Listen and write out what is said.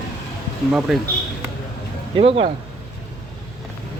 बापरे, हे बघ बाळा.